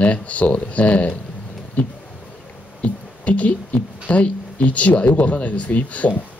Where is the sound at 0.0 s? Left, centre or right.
Left.